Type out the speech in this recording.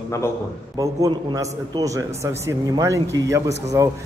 На балкон. Балкон у нас тоже совсем не маленький, я бы сказал,